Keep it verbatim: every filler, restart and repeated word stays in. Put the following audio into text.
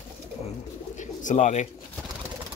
Mm. It's a lot, eh?